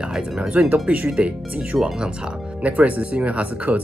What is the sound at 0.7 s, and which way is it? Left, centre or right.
Speech, right.